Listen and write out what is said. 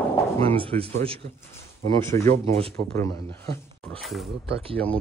У мене стоїть стойчка, воно все йобнулось попри мене. Ха. Просили. Отак я.